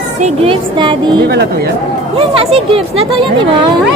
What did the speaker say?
Sea grapes, Daddy. Hindi ba lato yan? Yan nga, sea grapes. Lato yan, di ba?